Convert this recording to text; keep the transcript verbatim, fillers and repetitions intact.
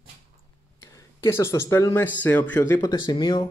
Και σας το στέλνουμε σε οποιοδήποτε σημείο.